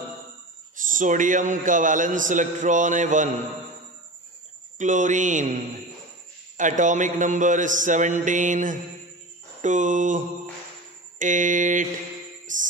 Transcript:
Sodium का valence electron है 1। Chlorine atomic number 17, 2, 8।